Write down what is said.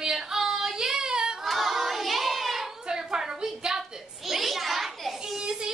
Oh yeah! Oh yeah! Tell your partner, we got this. We got this. Easy.